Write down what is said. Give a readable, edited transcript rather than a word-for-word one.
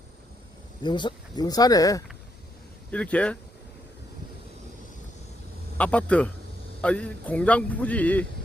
영산에 이렇게 아파트, 이 공장 부지.